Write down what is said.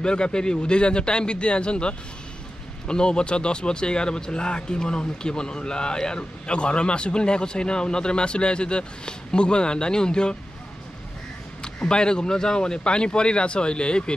बेलुका फेरि हुँदै जान्छ, टाइम बित्दै जान्छ नि त। 9 बज्छ, 10 बज्छ, 11 बज्छ, ला के बनाउनु के बनाउनु ला यार। अब घरमा मासु पनि ल्याएको छैन, अब नत्र मासु ल्याएपछि त मुखमा हान्दा नि हुन्थ्यो। बाहिर घुम्न जाउँ भने पानी परिरहेछ अहिले है। फेरि।